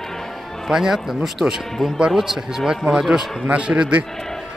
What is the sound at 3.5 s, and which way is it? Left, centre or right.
Speech, right.